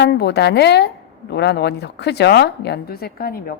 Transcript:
칸보다는 노란 원이 더 크죠. 연두색 칸이 몇